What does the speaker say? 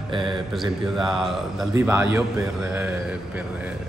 Per esempio dal vivaio per